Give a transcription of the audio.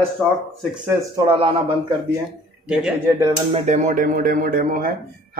Stock 6 थोड़ा लाना बंद कर दिए। देख लीजिए 11 में demo demo demo demo है।